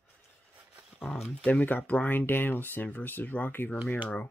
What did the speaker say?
Then we got Bryan Danielson versus Rocky Romero.